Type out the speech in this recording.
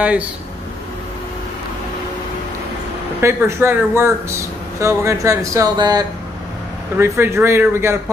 Guys, the paper shredder works, so we're going to try to sell that. The refrigerator, we got to